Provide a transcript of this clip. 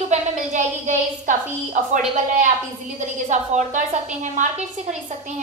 रुपए में मिल जाएगी गाइस, काफी अफोर्डेबल है, आप इजीली तरीके से अफोर्ड कर सकते हैं, मार्केट से खरीद सकते हैं।